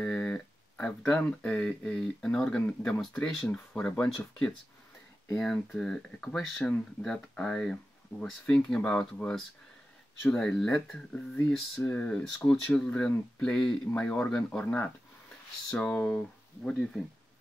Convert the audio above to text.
I've done an organ demonstration for a bunch of kids, and a question that I was thinking about was, should I let these school children play my organ or not? So, what do you think?